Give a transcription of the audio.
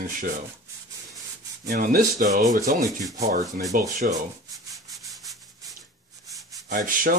To show. And on this stove, it's only two parts, and they both show. I've shown.